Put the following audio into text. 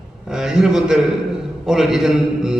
여러분들 오늘 이런